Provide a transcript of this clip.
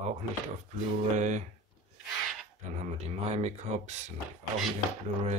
Auch nicht auf Blu-ray. Dann haben wir die Miami Cops, auch nicht auf Blu-ray.